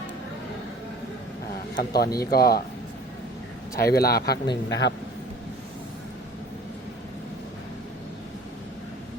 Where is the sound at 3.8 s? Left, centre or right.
Left.